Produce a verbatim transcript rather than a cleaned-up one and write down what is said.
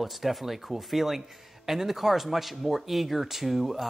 It's definitely a cool feeling. And then the car is much more eager to uh,